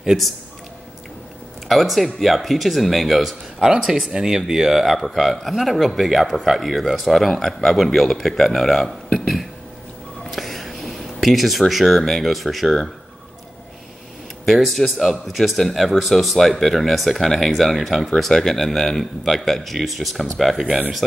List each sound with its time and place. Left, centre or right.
1.7 s speech: centre
3.5 s speech: centre
5.0 s speech: centre
10.2 s a sound: centre
14.4 s speech: centre
18.3 s speech: centre